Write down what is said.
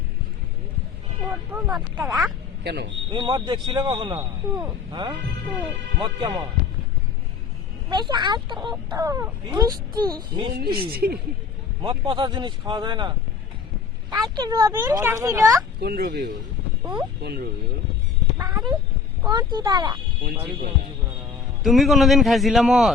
মদ মদ। কেন? তুমি মদ দেখছিলে কখনো? হুম। হ্যাঁ? হুম। মদ কেমন? বেশি আলতো মিষ্টি। মিষ্টি। মদ পচা জিনিস খাওয়া যায় না। কালকে রবিল খাওয়া যাবে কাছিল। না। কোন রবিউল? হুম? কোন রবিউল? বাড়ি কোনটি পাড়া। কোন পাড়া? তুমি কোনোদিন খাইছিলা মদ?